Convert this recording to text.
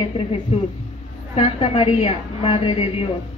Vientre Jesús. Santa María, Madre de Dios,